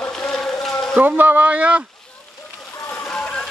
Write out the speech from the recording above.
Kom nou, Anja.